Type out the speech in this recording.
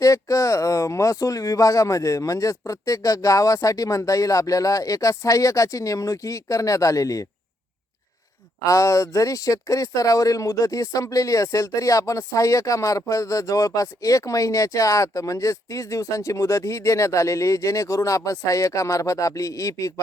महसूल विभागामध्ये म्हणजेच प्रत्येक गावासाठी म्हणता येईल आपल्याला एका सहाय्यकाची नेमणूक ही करण्यात आलेली आहे. जरी शेतकरी स्तरावरील मुदत ही संपलेली असेल तरी आपण सहाय्यकामार्फत जवळपास एक महिन्याच्या आत म्हणजेच 30 दिवसांची मुदत ही देण्यात आलेली आहे, जेणेकरून आपण सहाय्यकामार्फत आपली ई पीक.